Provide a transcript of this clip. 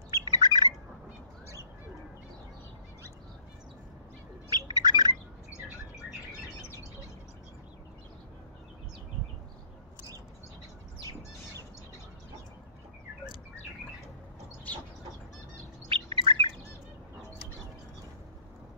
(no speech)